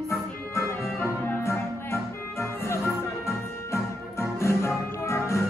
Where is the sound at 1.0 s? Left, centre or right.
Left.